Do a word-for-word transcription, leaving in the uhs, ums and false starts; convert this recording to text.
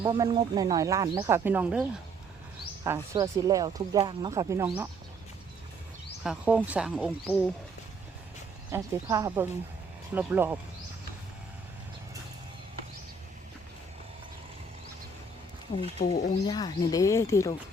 บ่แม่นงบหน่อยๆล้านนะคะพี่น้องเด้อ ค่ะเสื้อสีแล้วทุกอย่างเนาะค่ะพี่น้องเนาะ ค่ะโครงสร้างองค์ปู อาจจะพาเบิ่ง รอบๆ องค์ปู่องค์ย่านี่เด้ที่เรา